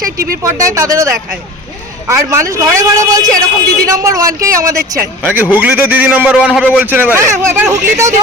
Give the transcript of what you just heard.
সেই টিভির পর্দায় তাদেরও দেখায়। আর মানুষ ঘরে ঘরে বলছে এরকম দিদি নম্বর ওয়ানকেই আমাদের চাই। মানে কি হুগলিতে দিদি নাম্বার 1 হবে বলছেন এবারে? হ্যাঁ, এবার হুগলিতেও।